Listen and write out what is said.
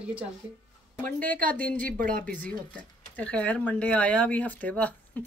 ये चल के मंडे का दिन जी बड़ा बिजी होता है। तो खैर मंडे आया भी हफ्ते बाद।